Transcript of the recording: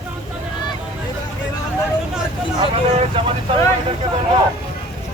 আমাদের জামাত ইসলামী ভাইদেরকে বলবো।